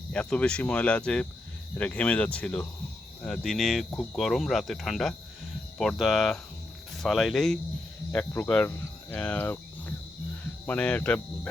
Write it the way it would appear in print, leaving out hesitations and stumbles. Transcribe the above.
এত বেশি ময়লা যে এটা ঘেমে যাচ্ছিল। দিনে খুব গরম, রাতে ঠান্ডা। পর্দা ফালাইলেই এক প্রকার মানে একটা।